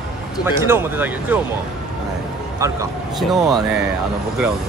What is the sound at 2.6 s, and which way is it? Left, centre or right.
Speech, centre.